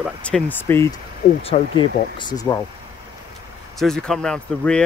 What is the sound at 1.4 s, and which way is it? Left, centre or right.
Speech, left.